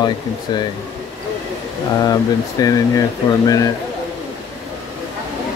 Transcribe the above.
I can say. I've been standing here for a minute.